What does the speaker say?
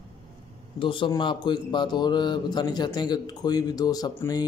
दोस्तों, मैं आपको एक बात और बतानी चाहते हैं कि कोई भी दोस्त अपनी।